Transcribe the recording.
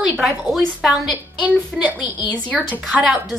But I've always found it infinitely easier to cut out